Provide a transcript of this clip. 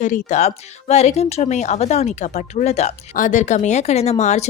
அதிகரித்து வருகின்றமை அவதானிக்கப்பட்டுள்ளது. அதற்கமைய கடந்த மார்ச்